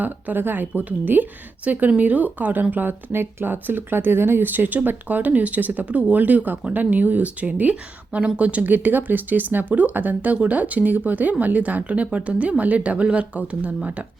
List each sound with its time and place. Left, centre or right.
0.0 s speech: right